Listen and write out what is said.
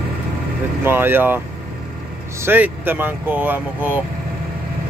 Nyt mä ajaa 7 kmh.